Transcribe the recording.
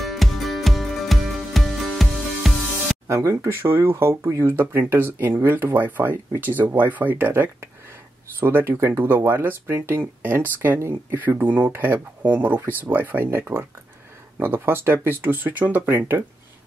I'm going to show you how to use the printer's inbuilt Wi-Fi, which is a Wi-Fi Direct, so that you can do the wireless printing and scanning if you do not have home or office Wi-Fi network. Now the first step is to switch on the printer.